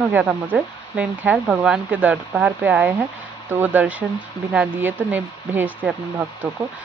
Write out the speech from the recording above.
हो गया था मुझे, लेकिन खैर भगवान के दरबार पे आए हैं तो वो दर्शन बिना दिए तो नहीं भेजते अपने भक्तों को।